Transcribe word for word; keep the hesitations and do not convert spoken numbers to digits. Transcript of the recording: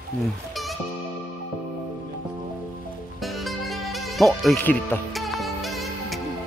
음. 어, 여기 길 있다.